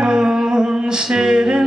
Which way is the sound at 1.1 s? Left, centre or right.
Right.